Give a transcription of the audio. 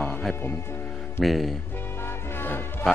ให้ผม มี